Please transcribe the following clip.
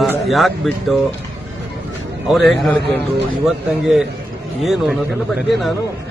ಯಾಕೆ ಬಿಟ್ಟು, ಅವ್ರು ಹೇಗೆ ನಡ್ಕೊಂಡ್ರು, ಇವತ್ತು ನಂಗೆ ಏನು ಅನ್ನೋದ್ರ ಬಗ್ಗೆ ನಾನು.